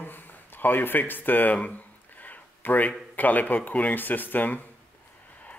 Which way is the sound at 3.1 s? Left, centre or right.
Left.